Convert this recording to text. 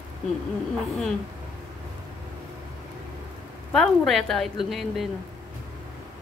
Parang mura yata itlog ngayon, Ben.